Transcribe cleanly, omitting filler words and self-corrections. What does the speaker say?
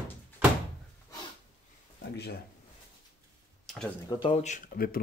Takže řezný kotouč, vypnu.